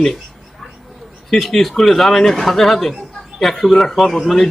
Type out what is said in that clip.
সৃষ্টি স্কুলে জানানোর সাথে সাথে 100 গ্লাস শরবত, মানে।